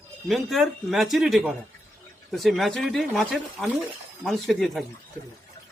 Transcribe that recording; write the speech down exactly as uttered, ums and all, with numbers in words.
Main তো এর maturity করা। তো সেই ম্যাচুরিটি মাছের আমি মানুষকে দিয়ে থাকি সেটা।